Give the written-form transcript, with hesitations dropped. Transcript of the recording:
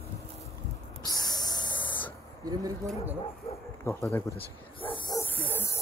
Biri görür de lan. Yok lan, ne görecek.